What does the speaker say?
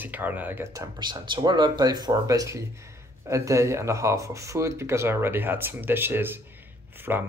Card and I get 10%. So what did I pay for? Basically a day and a half of food, because I already had some dishes from